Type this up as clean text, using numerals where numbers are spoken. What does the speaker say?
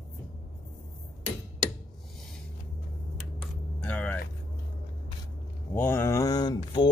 All right. 1, 4.